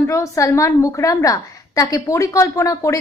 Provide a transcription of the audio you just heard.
সালমান মুখরামরা তাকে পরিকল্পনা করে।